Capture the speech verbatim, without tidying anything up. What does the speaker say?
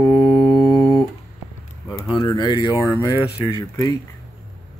About a hundred eighty R M S. Here's your peak.